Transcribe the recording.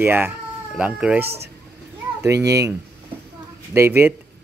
Đấng Christ. Tuy nhiên, David.